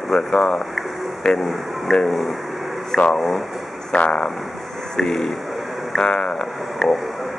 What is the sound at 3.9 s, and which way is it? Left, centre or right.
Speech, centre.